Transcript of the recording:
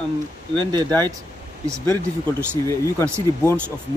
When they died, it's very difficult to see. You can see the bones of.